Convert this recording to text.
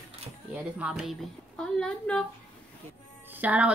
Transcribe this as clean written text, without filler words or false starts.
Yeah, this my baby. All I know. Shout out.